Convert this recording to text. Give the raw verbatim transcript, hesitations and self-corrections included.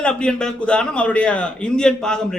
அப்படி என்பதற்கு உதாரணம் அவருடைய இந்தியன் பாகம்.